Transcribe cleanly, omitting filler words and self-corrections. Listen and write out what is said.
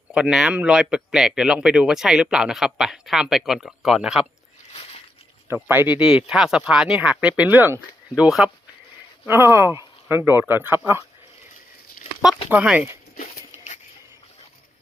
ขวดน้ำลอยแปลกๆเดี๋ยวลองไปดูว่าใช่หรือเปล่านะครับไปข้ามไปก่อนก่อนนะครับ ต้องไปดีๆ ถ้าสะพานนี่หักได้เป็นเรื่องดูครับ อ๋อต้องโดดก่อนครับ เอ้า ปั๊บก็ให้